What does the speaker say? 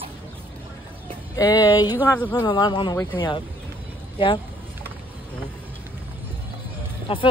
And you're gonna have to put an alarm on to wake me up. Yeah? I feel